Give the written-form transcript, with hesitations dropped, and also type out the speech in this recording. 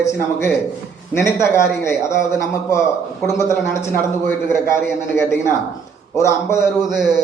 நமக்கு நினைத்த காரியங்களை, அதாவது நம்ம இப்போ குடும்பத்தில் நினச்சி நடந்து போயிட்டு இருக்கிற காரியம் என்னன்னு கேட்டிங்கன்னா, ஒரு 50-60.